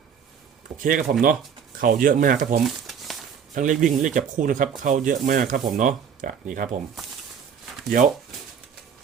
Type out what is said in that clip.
โอเคครับผมเนาะเข้าเยอะมากครับผม ทั้งเลขวิ่งเลขจับคู่นะครับ เข้าเยอะมากครับผมเนาะก็นี่ครับผม เดี๋ยว